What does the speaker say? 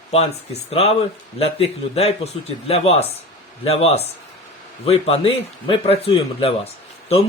Панські страви для тих людей, по суті, для вас. Для вас. Ви пани, ми працюємо для вас. Тому